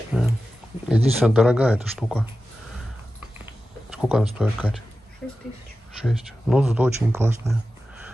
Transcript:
Да. Единственное, дорогая эта штука. Сколько она стоит, Катя? 6 тысяч. 6. Но зато очень классная.